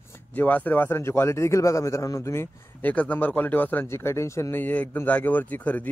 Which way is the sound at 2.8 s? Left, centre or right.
Centre.